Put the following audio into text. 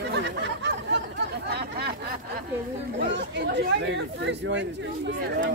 Well, enjoy your first winter here.